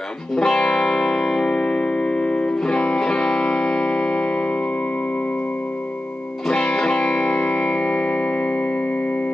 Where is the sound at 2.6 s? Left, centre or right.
Left.